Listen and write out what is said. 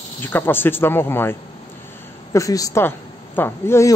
De capacete da Mormaii. Eu fiz, tá. E aí